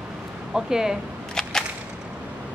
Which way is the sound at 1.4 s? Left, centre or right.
Centre.